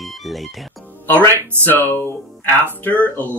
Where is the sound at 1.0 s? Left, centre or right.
Left.